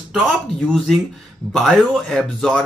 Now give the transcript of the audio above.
Stopped using bioabsorbable.